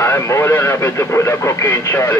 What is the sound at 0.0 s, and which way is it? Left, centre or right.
Speech, left.